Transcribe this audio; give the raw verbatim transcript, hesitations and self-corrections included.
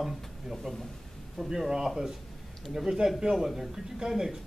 You know, from, from your office, and there was that bill in there. Could you kind of